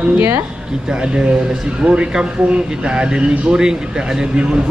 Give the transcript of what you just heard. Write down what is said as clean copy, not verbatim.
Kita ada nasi goreng kampung, kita ada mi goreng, kita ada bihun.